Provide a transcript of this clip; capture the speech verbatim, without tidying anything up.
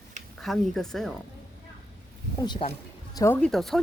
감이 익었어요. 홍시감. 저기도 손.